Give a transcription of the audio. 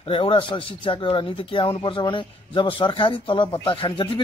र एउटा शिक्षाको एउटा नीति के आउनुपर्छ भने जब सरकारी तलब भत्ता खाने जति।